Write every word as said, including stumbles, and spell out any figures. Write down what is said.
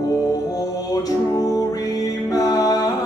O true.